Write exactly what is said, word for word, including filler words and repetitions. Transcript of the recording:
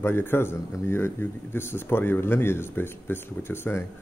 By your cousin. I mean, you, you, this is part of your lineage, is basically what you're saying.